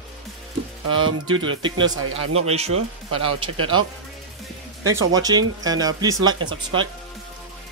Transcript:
Due to the thickness, I'm not very sure, but I'll check that out. Thanks for watching, and please like and subscribe.